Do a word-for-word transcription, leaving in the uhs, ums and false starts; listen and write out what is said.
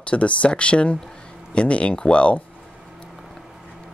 To the section in the inkwell.